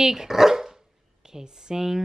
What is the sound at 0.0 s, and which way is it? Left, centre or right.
Speech, centre.